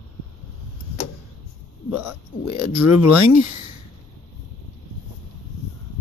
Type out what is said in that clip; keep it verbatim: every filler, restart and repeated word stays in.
But we're dribbling.